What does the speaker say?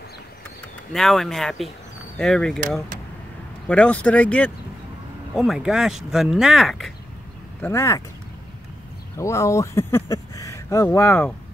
Now I'm happy. There we go. What else did I get? Oh my gosh, the Knack. The Knack. Hello. Oh wow.